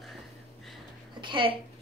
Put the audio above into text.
Okay.